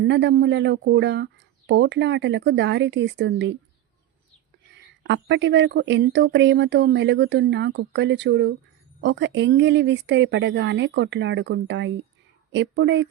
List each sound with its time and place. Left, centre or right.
0.0 s speech: right
4.7 s speech: right